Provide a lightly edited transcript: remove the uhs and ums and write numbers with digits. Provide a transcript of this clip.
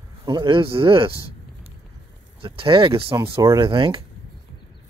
What is this? It's a tag of some sort, I think.